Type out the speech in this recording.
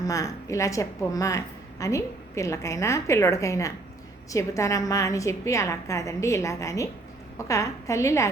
అమ్మా ఇలా చెప్పమ్మా అని పిల్లకైనా పిల్లోడికైనా చెబుతానమ్మా అని చెప్పి అలా కాదండి ఇలాగని ఒక తల్లిలాగా.